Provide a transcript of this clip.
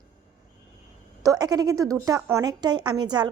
তো এখানে কিন্তু দুধটা অনেকটাই আমি জাল